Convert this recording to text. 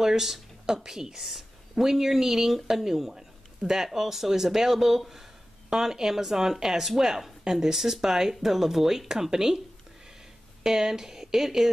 A piece when you're needing a new one. That also is available on Amazon as well. And this is by the Levoit company, and it